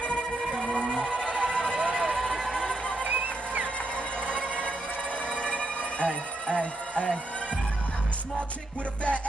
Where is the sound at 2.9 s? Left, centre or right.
Right.